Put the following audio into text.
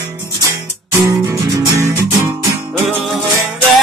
(no speech)